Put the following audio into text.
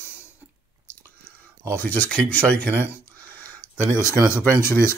If you just keep shaking it, then it's going to eventually it's